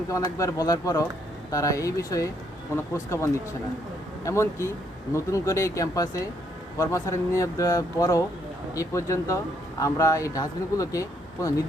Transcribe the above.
অনেকবার বলার পরও তারা এই বিষয়ে কোনো খোঁজখবর নিচ্ছে না। এমনকি নতুন করে এই ক্যাম্পাসে কর্মচারী নিয়োগ দেওয়ার পরও এই পর্যন্ত আমরা এই ডাস্টবিনগুলোকে কোনো।